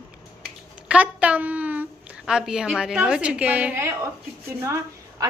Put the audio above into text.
खत्म। अब ये हमारे हो चुके हैं और कितना।